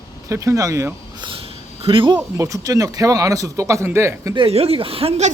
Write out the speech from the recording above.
태평양이에요. 그리고 뭐 죽전역 태왕 아너스도 똑같은데, 근데 여기가 한 가지.